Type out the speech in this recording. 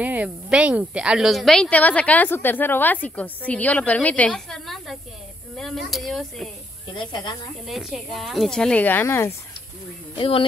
20. A los 20 va a sacar su tercero básico, si Dios lo permite. Dios, Fernanda, que primeramente Dios que le eche ganas. Que le eche ganas. Échale ganas. Es bonito.